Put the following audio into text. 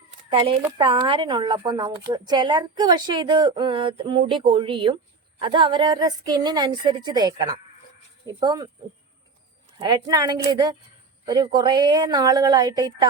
തലയിൽ താരനുള്ളപ്പോൾ നമുക്ക് ചിലർക്ക് പക്ഷേ ഇത് മുടി കൊഴിയും. അത് അവരവരുടെ സ്കിന്നിനനുസരിച്ച് തേക്കണം. ഇപ്പം ഏട്ടനാണെങ്കിൽ ഇത് ഒരു കുറേ നാളുകളായിട്ട് ഈ